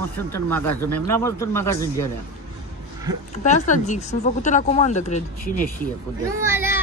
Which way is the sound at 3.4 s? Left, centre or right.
Left.